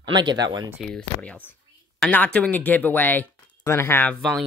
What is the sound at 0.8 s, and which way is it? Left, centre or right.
Speech, centre.